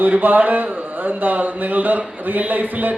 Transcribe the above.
ഒരുപാട് എന്താ നിങ്ങളുടെ റിയൽ ലൈഫിലെ.